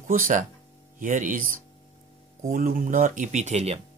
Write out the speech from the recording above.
Mucosa here is columnar epithelium.